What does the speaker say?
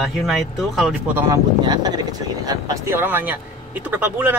Hyuna itu kalau dipotong rambutnya kan jadi kecil gini kan, pasti orang nanya itu berapa bulan?